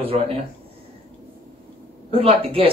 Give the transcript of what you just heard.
Right now? Who'd like to guess?